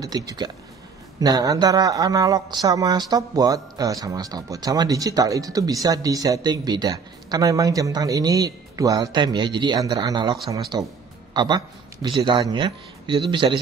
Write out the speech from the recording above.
Detik juga. Nah, antara analog sama stopwatch, sama digital itu tuh bisa disetting beda. Karena memang jam tangan ini dual time ya, jadi antara analog sama digitalnya itu tuh bisa.